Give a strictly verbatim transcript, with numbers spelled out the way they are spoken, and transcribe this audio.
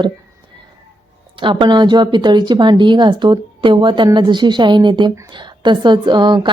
आपण जेव्हा पितळीची भांडीही घासतो तेव्हा त्यांना जशी शाईन येते तसंच.